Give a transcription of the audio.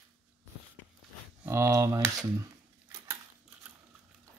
All nice and